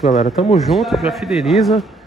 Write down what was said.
Galera, tamo junto, já fideliza.